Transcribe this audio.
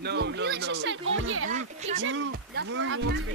No, He literally said, oh yeah. He said, Blue wants me.